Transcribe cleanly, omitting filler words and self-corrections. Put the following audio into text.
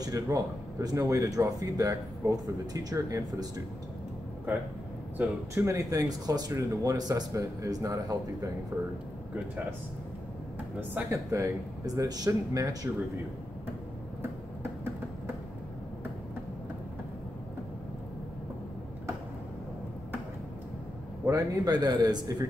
You did wrong. There's no way to draw feedback both for the teacher and for the student. Okay? So too many things clustered into one assessment is not a healthy thing for good tests. And the second thing is that it shouldn't match your review. What I mean by that is if you're